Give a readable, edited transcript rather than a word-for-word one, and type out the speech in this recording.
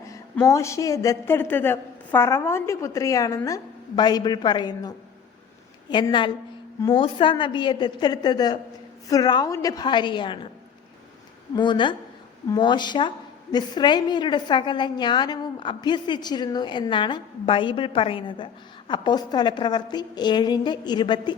മോശയെ ദത്തെടുത്തത് ഫറവോന്റെ പുത്രിയാണെന്ന് ബൈബിൾ പറയുന്നു. എന്നാൽ മൂസ നബിയെ ദത്തെടുത്തത് ഫിറൗന്റെ ഭാര്യയാണ്. 3. മോശ മിസ്രയീമ്യരുടെ സകല ജ്ഞാനവും അഭ്യസിച്ചിരുന്നു എന്നാണ് ബൈബിൾ പറയുന്നത്. അപ്പോസ്തല പ്രവൃത്തി 7:20.